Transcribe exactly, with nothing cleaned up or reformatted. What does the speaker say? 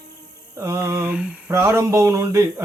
ఆ, ప్రారంభం నుండి.